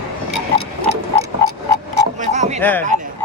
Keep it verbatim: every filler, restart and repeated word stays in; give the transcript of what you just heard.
ทำไมข้าวไม่เห็นได้เลย